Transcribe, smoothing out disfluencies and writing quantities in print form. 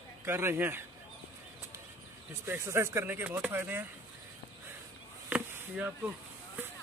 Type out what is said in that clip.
कर रहे हैं। इस पे एक्सरसाइज करने के बहुत फ़ायदे हैं। ये आपको।